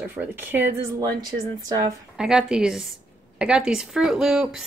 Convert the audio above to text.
They're for the kids' lunches and stuff. I got these Froot Loops.